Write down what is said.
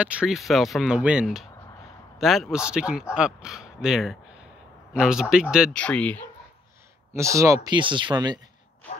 That tree fell from the wind. That was sticking up there. And there was a big dead tree. And this is all pieces from it.